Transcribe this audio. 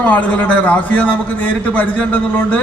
ആളുകളുടെ റാഫിയ നമുക്ക് നേരിട്ട് പരിചയമുണ്ടെന്നുള്ളതുകൊണ്ട്.